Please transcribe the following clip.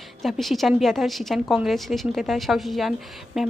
जहाँ पे शीचान भी आता है और शीचान कॉन्ग्रेचुलेशन करता है शाओ शीचान। मैं।